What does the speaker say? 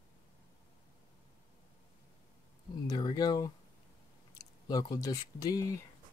There we go. Local disk D.